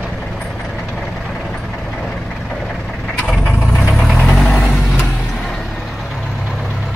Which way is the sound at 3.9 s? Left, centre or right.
Centre.